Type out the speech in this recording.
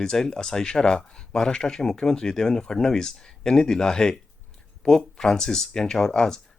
जाईल, असा इशारा महाराष्ट्राचे मुख्यमंत्री देवेंद्र फडणवीस यांनी दिला आहे. पोप फ्रान्सिस यांच्यावर आज.